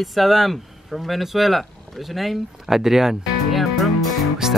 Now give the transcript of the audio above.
Saddam from Venezuela. What's your name? Adrian. Yeah, I'm from Costa.